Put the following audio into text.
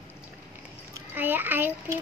Ayah, ayo.